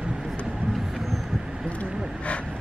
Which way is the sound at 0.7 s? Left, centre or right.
Centre.